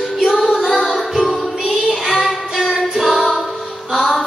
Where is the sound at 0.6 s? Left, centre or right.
Centre.